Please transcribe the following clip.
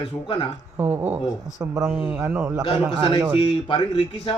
Suka na. Oo, Oh. sobrang ano, laki ng Gaano kasanay alon. si paring Ricky sa